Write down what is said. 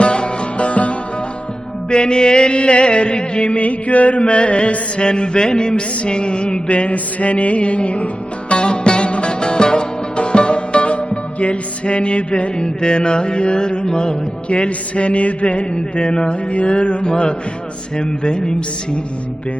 Beni eller gibi görme, sen benimsin, ben seninim. Gel seni benden ayırma, gel seni benden ayırma, sen benimsin, ben.